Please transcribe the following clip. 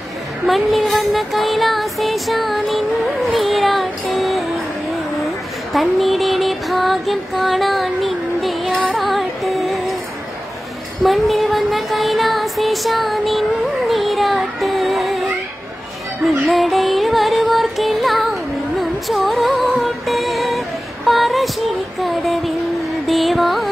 മണ്ണിൽ വന്ന കൈലാസേശ നിന്നീരാട്ട്, തന്നിടേണേ ഭാഗ്യം കാണാൻ നിന്റെ ആറാട്ട്. മണ്ണിൽ വന്ന കൈലാസേശ നിന്നീരാട്ട്, നിന്നടയിൽ വരുവോർക്കെല്ലാം ഇന്നും ചോറോട്ട്. പറശ്ശിനിക്കടവിൽ ദേവാ.